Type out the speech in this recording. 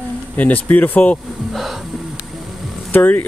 In this beautiful 30.